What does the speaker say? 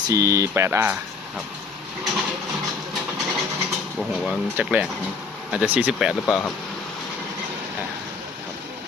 48R ครับ โอ้โหว่ามันจักแรงอาจจะ 48 หรือเปล่าครับ ครับ